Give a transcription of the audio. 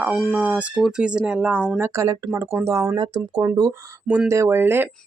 ಅವನ ಸ್ಕೂಲ್ ಫೀಸನ್ನೆಲ್ಲ ಅವನೇ ಕಲೆಕ್ಟ್ ಮಾಡ್ಕೊಂಡು, ಅವನೇ ತುಂಬಿಕೊಂಡು ಮುಂದೆ ಒಳ್ಳೆ.